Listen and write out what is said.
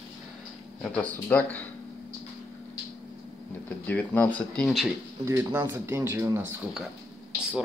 Это судак. Где-то 19 инчей. 19 инчей у нас сколько?